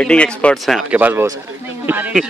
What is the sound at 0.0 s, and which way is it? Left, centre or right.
Speech, centre.